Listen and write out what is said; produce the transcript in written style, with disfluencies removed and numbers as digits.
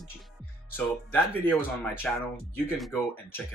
So that video is on my channel. You can go and check it.